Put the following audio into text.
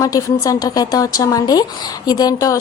Tiffin సెంటర్కి అయితే వచ్చామండి. ఇదేంటో.